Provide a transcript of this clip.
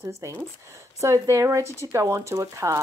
things. So they're ready to go onto a card.